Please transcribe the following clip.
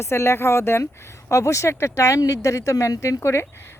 লেখাও দেন। অবশ্যই একটা টাইম নির্ধারিত মেনটেন করে।